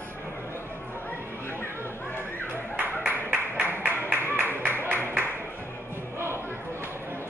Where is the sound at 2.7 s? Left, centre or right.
Right.